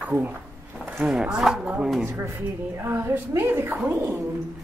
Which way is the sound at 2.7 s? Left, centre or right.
Right.